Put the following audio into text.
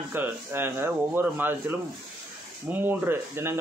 நாட்கள் ஒவ்வொரு மாதத்திலும் மும்மூன்று தினங்கள்.